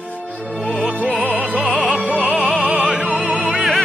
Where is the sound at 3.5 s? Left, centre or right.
Centre.